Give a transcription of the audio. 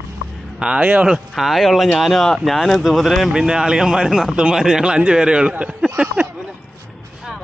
ആകെയുള്ള ഞാനും സുഭദ്രയും പിന്നെ അളിയന്മാരും നാത്തന്മാരും, ഞങ്ങൾ 5 പേരേ ഉള്ളൂ.